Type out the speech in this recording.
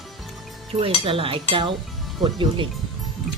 ช่วยสลายเกาต์กรดยูริก